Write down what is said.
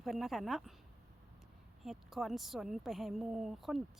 เพิ่นเนาะค่ะเนาะ เห็ดขอนสนไปให้หมู่คน